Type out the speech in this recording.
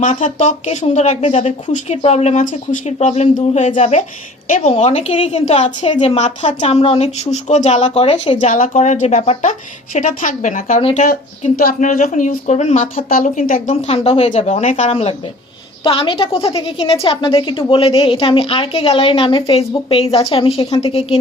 মাথার ত্বককে সুন্দর রাখবে, যাদের খুশকির প্রবলেম আছে খুশকির প্রবলেম দূর হয়ে যাবে। এবং অনেকেরই কিন্তু আছে যে মাথার চামড়া অনেক শুষ্ক, জ্বালা করে, সেই জ্বালা করার যে ব্যাপারটা সেটা থাকবে না, কারণ এটা কিন্তু আপনারা যখন ইউজ করবেন মাথার তালু কিন্তু একদম ঠান্ডা হয়ে যাবে, অনেক আরাম লাগবে। তো আমি এটা কোথা থেকে কিনেছি আপনাদেরকে একটু বলে দিই। এটা আমি আরকে গ্যালারি নামে ফেসবুক পেজ আছে, আমি সেখান থেকে কিনে।